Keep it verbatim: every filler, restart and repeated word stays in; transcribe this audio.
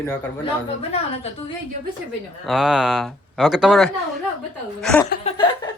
બનાવવાનો. બનાવવાનો હતો, તું વેઈ ગયો પછી બન્યો. હા, હવે કે તમારે બનાવું, લાવ બતાવું.